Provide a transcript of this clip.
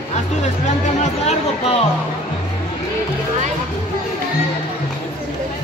Haz tu desplante más largo, Pau.